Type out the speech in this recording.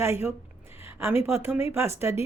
যাই হোক, আমি প্রথমেই 5টা ডিম।